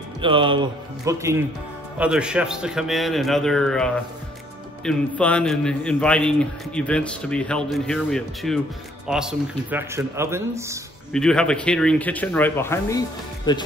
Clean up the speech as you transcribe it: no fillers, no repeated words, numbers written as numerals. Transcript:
Booking other chefs to come in and other in fun and inviting events to be held in here. We have two awesome convection ovens. We do have a catering kitchen right behind me that